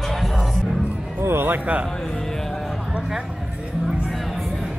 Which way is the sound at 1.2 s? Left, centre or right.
Right.